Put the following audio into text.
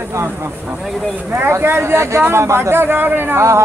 නෑ කෑලි දෙයක් ගන්න බඩ ගාගෙන එනවා.